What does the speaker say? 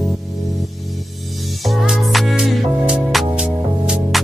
(no speech)